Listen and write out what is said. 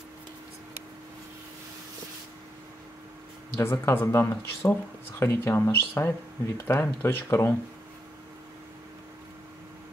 Для заказа данных часов заходите на наш сайт viptime.ru.